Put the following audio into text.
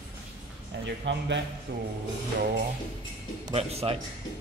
And you come back to your website.